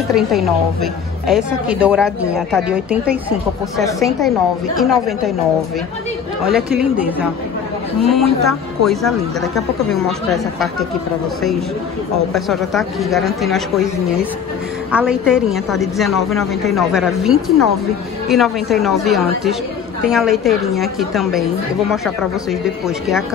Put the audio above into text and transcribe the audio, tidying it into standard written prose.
39. Essa aqui douradinha tá de 85 por 69,99. Olha que lindeza. Muita coisa linda. Daqui a pouco eu venho mostrar essa parte aqui pra vocês. Ó, o pessoal já tá aqui garantindo as coisinhas. A leiteirinha tá de R$19,99, era R$29,99 antes. Tem a leiteirinha aqui também. Eu vou mostrar pra vocês depois, que é a